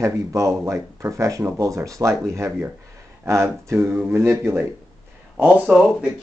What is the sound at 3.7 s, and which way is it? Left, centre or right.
Speech, right.